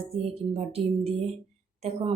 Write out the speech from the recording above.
দিয়ে কিংবা ডিম দিয়ে। দেখো।